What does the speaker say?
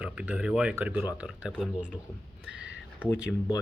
Підогріває карбюратор теплим воздухом. Потім.